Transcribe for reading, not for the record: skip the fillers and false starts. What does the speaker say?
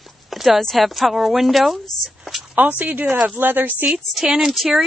It does have power windows. Also, you do have leather seats, tan interior.